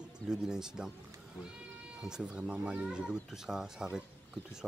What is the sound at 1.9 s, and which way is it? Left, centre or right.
Speech, centre.